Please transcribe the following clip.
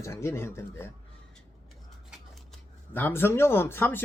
잠기는 형태인데, 남성용은